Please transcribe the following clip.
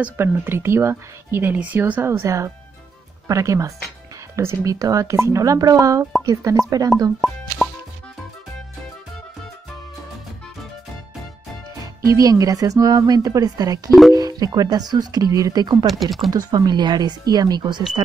Súper nutritiva y deliciosa, o sea, ¿para qué más? Los invito a que si no lo han probado, ¿qué están esperando? Y bien, gracias nuevamente por estar aquí. Recuerda suscribirte y compartir con tus familiares y amigos esta